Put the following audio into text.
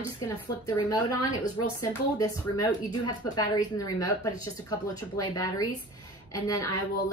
I'm just gonna flip the remote on. It was real simple. This remote, you do have to put batteries in the remote, but it's just a couple of AAA batteries. And then I will